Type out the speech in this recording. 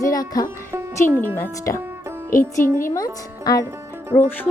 রাখা চিংড়ি মাছটা। এই চিংড়ি মাছ আর রসুন।